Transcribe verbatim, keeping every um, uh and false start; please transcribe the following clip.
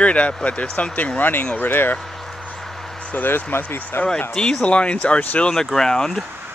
Hear that, but there's something running over there. So there's must be some. All right, these lines are still on the ground.